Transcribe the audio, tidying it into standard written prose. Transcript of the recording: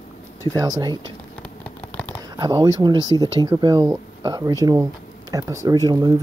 2008. I've always wanted to see the Tinkerbell original movie.